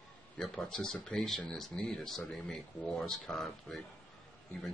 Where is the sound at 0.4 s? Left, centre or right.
Centre.